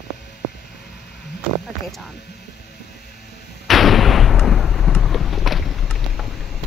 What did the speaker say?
Okay, it's on.